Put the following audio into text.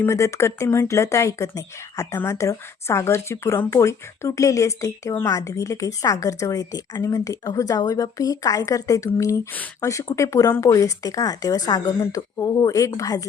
मदत करते म्हटलं तर ऐकत नाही. आता मात्र सागरची पुरणपोळी तुटलेली असते. तेव्हा माधवी लगेच सागरजवळ येते आणि म्हणते, अहो जावई बापू, हे काय करताय तुम्ही? अशी कुठे पुरणपोळी असते का? तेव्हा सागर म्हणतो, हो हो, एक भाजली.